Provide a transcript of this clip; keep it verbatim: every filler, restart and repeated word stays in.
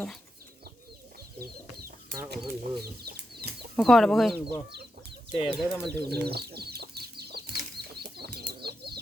เอาเอาหั่นเถอะ บ่พอแล้วบ่เฮ้ย มือบ่ แสบแล้วถ้ามันถึงมือ